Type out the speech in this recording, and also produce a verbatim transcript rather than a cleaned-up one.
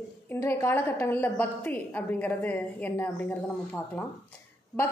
இன்றைய காலகட்டங்களில் பக்தி அப்படிங்கிறது என்ன அப்படிங்கிறத நம்ம பார்க்கலாம்.